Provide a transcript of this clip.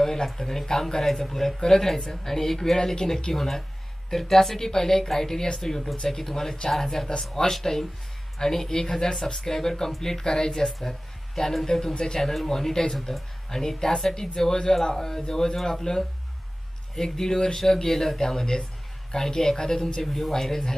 लागतात आणि काम करायचं, पुरं करत राहायचं आणि एक वेळ आली की नक्की होणार. तर त्यासाठी पहिला एक क्रायटेरिया असतो यूट्यूबचा की तुम्हाला 4000 तास वॉच टाईम आणि 1000 सबस्क्रायबर कंप्लीट करायचे असतात. त्यानंतर तुमचं चॅनल मॉनिटाईज होतं आणि त्यासाठी जवळजवळ आपलं 1-1.5 वर्ष गेलं त्यामध्येच, कारण की एखादा तुमचा व्हिडिओ व्हायरल झाला.